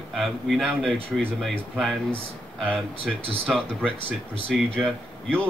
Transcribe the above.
We now know Theresa May's plans to start the Brexit procedure. Your